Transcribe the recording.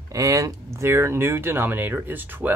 And their new denominator is 12.